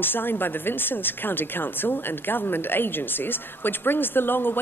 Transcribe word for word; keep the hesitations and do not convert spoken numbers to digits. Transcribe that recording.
Signed by the Vincent County Council and government agencies, which brings the long-awaited